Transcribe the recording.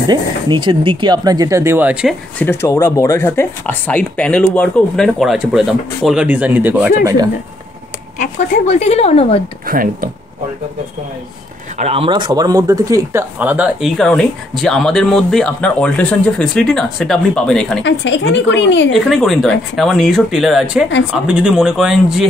নিচের দিকে আপনার যেটা দেওয়া আছে সেটা চওড়া বর্ডারের সাথে, আর সাইড প্যানেল ওয়ার্কও আপনার করা আছে পুরো একদম কলকা ডিজাইন নিতে করা আছে আপনার এটা। এক কথায় বলতে গেলে অনবদ্য। হ্যাঁ একদম। আর আমরা সবার মধ্যে থেকে একটা আলাদা এই কারণেই যে আমাদের মধ্যে আপনার অল্টারেশন যে ফেসিলিটি না, সেটা আপনি পাবেন এখানে। আচ্ছা, এখানেই করিয়ে নিয়ে যাবেন। এখানেই করে নিতে পারেন। আমার নিজস্ব টেলার আছে। আপনি যদি মনে করেন যে